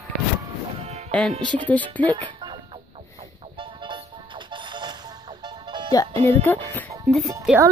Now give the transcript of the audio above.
En als ik deze klik. Ja, en heb ik het. En dit is